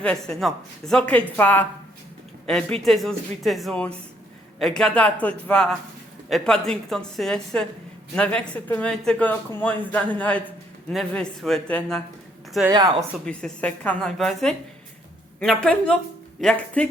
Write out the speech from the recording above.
Wersje, no. Joker 2, Beetlejuice, Beetlejuice, Gladiator 2, Paddington 3 jeszcze. Największe premiery tego roku moim zdaniem nawet nie wyszły, te na które ja osobiście czekam najbardziej. Na pewno jak ty.